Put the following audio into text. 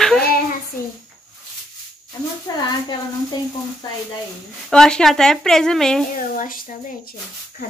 É, assim. Mas será que ela não tem como sair daí? Eu acho que ela até é presa mesmo. Eu acho também, tia.